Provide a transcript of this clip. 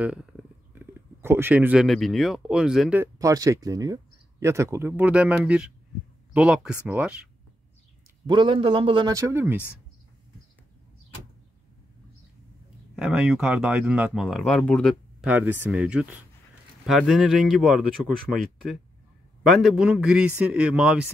Şeyin üzerine biniyor. Onun üzerinde parça ekleniyor. Yatak oluyor. Burada hemen bir dolap kısmı var. Buraların da lambalarını açabilir miyiz? Hemen yukarıda aydınlatmalar var. Burada perdesi mevcut. Perdenin rengi bu arada çok hoşuma gitti. Ben de bunun grisi, mavisi.